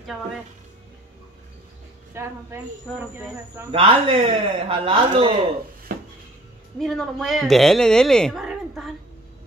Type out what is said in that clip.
Ya va a ver. Se va a romper. Se va a romper. Dale, jalalo. Mire, no lo mueve. Dele, dele. Se va a reventar.